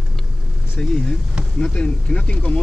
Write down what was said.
Seguí, ¿eh? Que no te incomode.